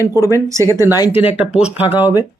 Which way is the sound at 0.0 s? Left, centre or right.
Centre.